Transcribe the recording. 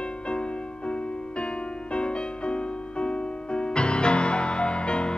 (no speech)